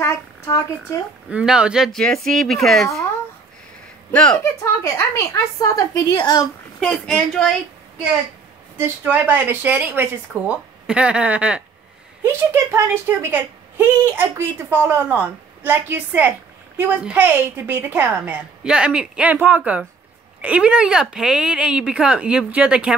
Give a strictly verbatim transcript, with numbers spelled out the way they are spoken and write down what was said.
target too? No, just Jesse because... Aww. No. He should get target. I mean, I saw the video of his android get destroyed by a machete, which is cool. He should get punished too because he agreed to follow along. Like you said, he was paid to be the cameraman. Yeah, I mean, and Parker. Even though you got paid and you become, you're just a cameraman.